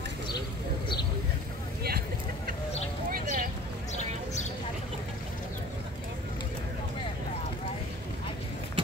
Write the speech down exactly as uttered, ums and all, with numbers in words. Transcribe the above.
Yeah. Or the brown.